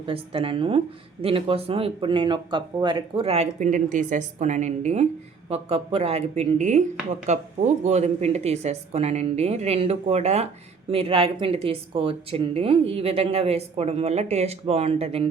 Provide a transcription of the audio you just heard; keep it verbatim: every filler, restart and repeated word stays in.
చూపిస్తున్నాను. దీనికోసం ఇప్పుడు నేను ఒక కప్పు వరకు రాగి పిండిని తీసేసుకున్నానండి. ఒక కప్పు రాగి పిండి, ఒక కప్పు గోధుమ పిండి తీసేసుకున్నానండి. రెండు కూడా మీరు రాగి పిండి తీసుకోవచ్చండి. ఈ విధంగా వేసుకోవడం వల్ల టేస్ట్ బాగుంటుందండి.